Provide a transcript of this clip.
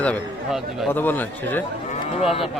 যাবে। কত বললেন শেষে? 16,000।